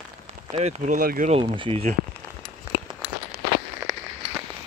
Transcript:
Evet, buralar göl olmuş iyice.